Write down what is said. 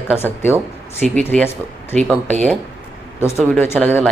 कर सकते हो। CP3S3 pump है ये। दोस्तों वीडियो अच्छा लगे तो।